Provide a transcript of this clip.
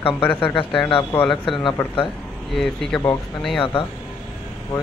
Compressor का stand आपको अलग से लेना पड़ता है, ये एसी के बॉक्स में नहीं आता। वो।